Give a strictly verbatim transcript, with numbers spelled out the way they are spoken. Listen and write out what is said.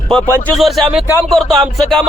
प- पंचवीस वर्ष आम्ही काम करतो, आमचं काम.